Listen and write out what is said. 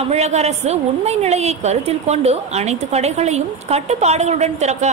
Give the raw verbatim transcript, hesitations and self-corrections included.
தமிழக அரசு உண்மை நிலையை கருத்தில் கொண்டு அனைத்து கடைகளையும் கட்டுப்பாடுகளுடன் திறக்க.